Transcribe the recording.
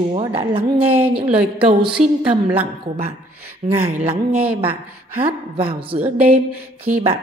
Chúa đã lắng nghe những lời cầu xin thầm lặng của bạn. Ngài lắng nghe bạn hát vào giữa đêm khi bạn.